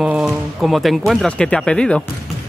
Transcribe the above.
¿Cómo te encuentras? ¿Qué te ha pedido?